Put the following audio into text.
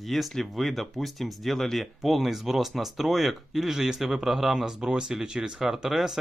Если вы, допустим, сделали полный сброс настроек, или же если вы программно сбросили через Hard Reset.